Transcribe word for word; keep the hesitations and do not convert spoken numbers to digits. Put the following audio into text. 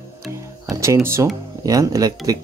Uh, chainsaw, yan, electric.